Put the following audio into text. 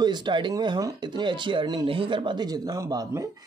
तो स्टार्टिंग में हम इतनी अच्छी अर्निंग नहीं कर पाते जितना हम बाद में।